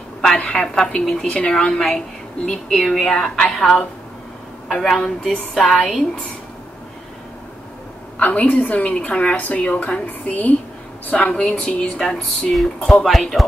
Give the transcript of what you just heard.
Bad hyperpigmentation around my lip area I have around this side. I'm going to zoom in the camera so you all can see. So I'm going to use that to cover it up.